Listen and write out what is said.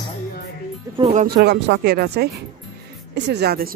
Programme सोग्राम सकेर चाहिँ यसरी जाँदैछु।